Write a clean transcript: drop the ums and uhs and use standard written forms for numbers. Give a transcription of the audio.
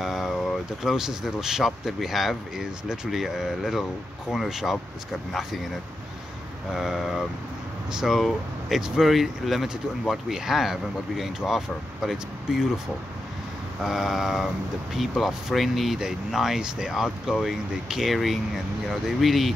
The closest little shop that we have is literally a little corner shop. It's got nothing in it. So it's very limited in what we have and what we're going to offer, but it's beautiful. The people are friendly, they're nice, they're outgoing, they're caring, and you know, they really